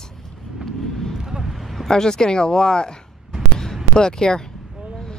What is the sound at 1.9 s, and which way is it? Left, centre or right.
Speech, left.